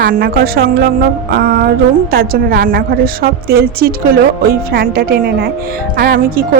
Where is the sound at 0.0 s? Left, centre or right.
Right.